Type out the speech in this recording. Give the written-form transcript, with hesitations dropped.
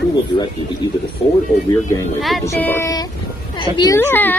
Crew will direct you to either the forward or rear gangway for disembarking. Ate, Check to make sure you